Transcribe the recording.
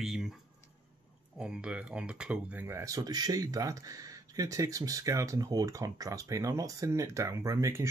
On the clothing there. So to shade that, I'm going to take some Skeleton Horde contrast paint. Now I'm not thinning it down, but I'm making